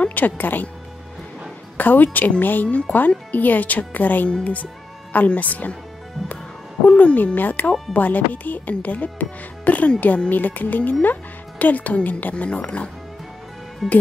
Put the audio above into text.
ቸገረኝ። ከውጭ የሚያየኝ እንኳን የቸገረኝ አልመስልም። ሁሉም የሚያውቀው ባለቤቴ እንደ ልብ ብር እንደሚልክልኝና ደልቶኝ እንደምኖር ነው።